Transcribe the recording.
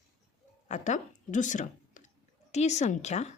आता दुसरं, ती संख्या.